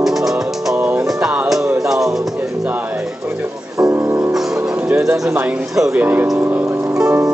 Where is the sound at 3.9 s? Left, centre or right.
Right.